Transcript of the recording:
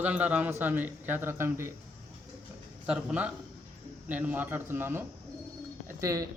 కోదండ రామస్వామి జాతర కమిటీ తరఫున నేను మాట్లాడుతున్నాను. అయితే.